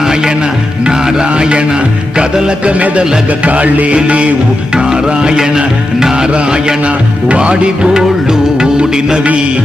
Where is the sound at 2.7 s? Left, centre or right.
Right.